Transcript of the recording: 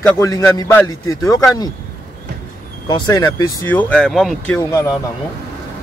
Kolinga mibali te, toyokani? Conseil napesi yo, mwa moke oyo nga na nango.